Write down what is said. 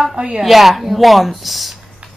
Oh yeah. Yeah, once.